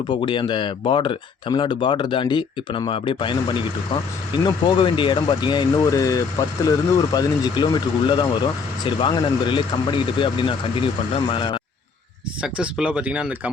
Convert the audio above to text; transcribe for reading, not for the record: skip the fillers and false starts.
போகக்கூடிய அந்த border, Tamil Nadu border தாண்டி இப்போ நம்ம அப்படியே பயணம் பண்ணிக்கிட்டு இருக்கோம். இன்னும் போக வேண்டிய இடம் பார்த்தீங்கன்னா இன்னும் ஒரு 10லேருந்து ஒரு 15 கிலோமீட்டருக்கு உள்ளே தான் வரும். சரி வாங்க நண்பர்களே, கம்பெனிக்கிட்ட போய் அப்படி நான் கண்டினியூ பண்ணுறேன். மேலே சக்ஸஸ்ஃபுல்லாக பார்த்தீங்கன்னா அந்த.